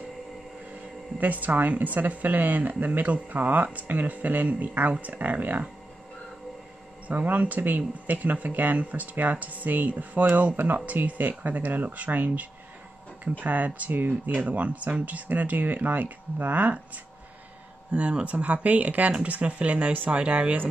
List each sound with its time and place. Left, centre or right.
1.2 s speech: right
7.1 s speech: right